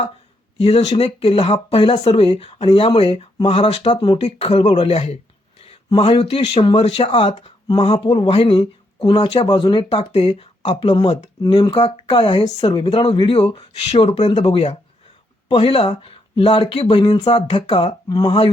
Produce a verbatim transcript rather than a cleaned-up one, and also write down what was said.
एजन्सीने केलेला हा पहिला सर्वे आणि यामुळे महाराष्ट्रात मोठी खळबळ उडाली आहे. महायुती शंभरच्या आत, महापोल वाहिनी कुणाच्या बाजूने टाकते आपलं मत? नेमका काय आहे सर्वे? मित्रांनो, व्हिडिओ शेवटपर्यंत बघूया. पहिला, लाडकी बहिणींचा धक्का महायुती.